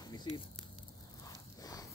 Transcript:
Let me see.